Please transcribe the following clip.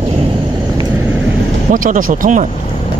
Mất cho nó số thông mà.